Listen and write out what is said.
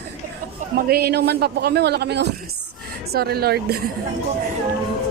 Magiinuman pa po kami, wala kaming oras. Sorry, Lord.